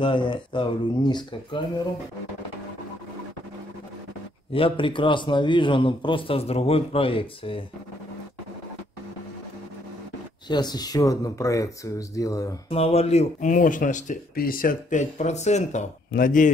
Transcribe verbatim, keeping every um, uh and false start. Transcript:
Да, я ставлю низко камеру. Я прекрасно вижу, но просто с другой проекцией. Сейчас еще одну проекцию сделаю. Навалил мощности пятьдесят пять процентов. Надеюсь,